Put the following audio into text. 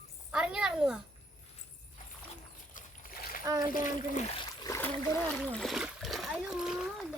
ഇറങ്ങി നടന്നു വാ. ആ, അങ്ങനെ തന്നെ, അങ്ങനെ തന്നെ, അങ്ങനെ തന്നെ നടന്നു വാ. അതിലൊന്നുമില്ല.